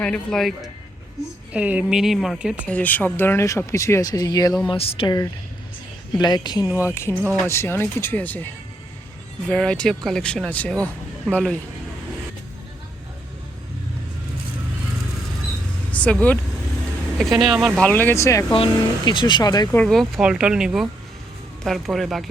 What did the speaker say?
Kind of like a mini market. এই যে সব ধরনের সব কিছুই আছে, যে yellow mustard, black quinoa, খিনুয়াও আছে, অনেক কিছুই আছে, variety of collection আছে। ও ভালোই, সো গুড। এখানে আমার ভালো লেগেছে। এখন কিছু সদাই করব, ফল টল নিব, তারপরে বাকি।